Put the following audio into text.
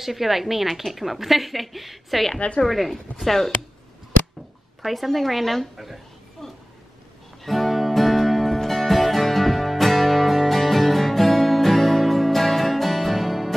If you're like me and I can't come up with anything. So yeah, that's what we're doing. So play something random. Okay.